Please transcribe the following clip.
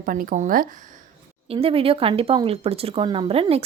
பண்ணிக்கோங்க. இந்த வீடியோ கண்டிப்பாக உங்களுக்கு பிடிச்சிருக்கோன்னு நம்புகிறேன். நெக்ஸ்ட்.